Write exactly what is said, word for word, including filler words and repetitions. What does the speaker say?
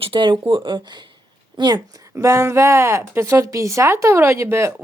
чотири ку... е, Ні, B M W п'ятсот п'ятдесят вроде бы.